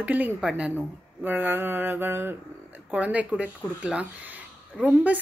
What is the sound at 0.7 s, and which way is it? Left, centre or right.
Mantra, right.